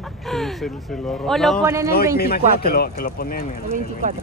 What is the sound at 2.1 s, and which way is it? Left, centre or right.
Speech, left.